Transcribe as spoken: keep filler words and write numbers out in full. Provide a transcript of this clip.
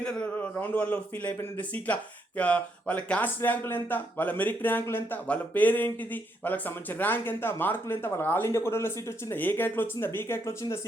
Round వన్లో fill అయిపోయిన సీట్ల ఆ, వాళ్ళ క్యాస్ట్ ర్యాంకులు ఎంత, వాళ్ళ మెరిట్ ర్యాంకులు ఎంత, వాళ్ళ పేరు ఏంటిది, వాళ్ళకి సంబంధించిన ర్యాంక్ ఎంత, మార్కులు ఎంత, వాళ్ళ ఆల్ ఇండియా కోటాలో సీట్ వచ్చిందా, ఏ క్యాట్లో వచ్చిందా, బీ క్యాట్లో వచ్చిందా, సి.